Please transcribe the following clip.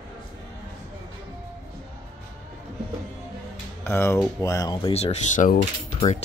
Oh, wow, these are so pretty.